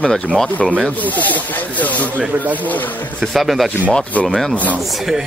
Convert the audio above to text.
Andar de moto, pelo menos? Você sabe andar de moto, pelo menos, não? Sei.